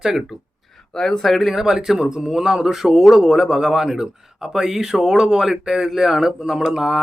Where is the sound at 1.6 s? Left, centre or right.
Centre.